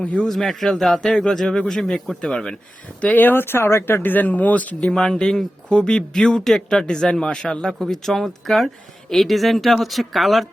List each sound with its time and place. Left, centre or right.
0.0 s a man's voice: left
0.3 s a woman's voice: centre
0.9 s speech: centre
3.2 s speech: left
4.0 s speech: left
4.8 s speech: centre
7.7 s a woman's voice: centre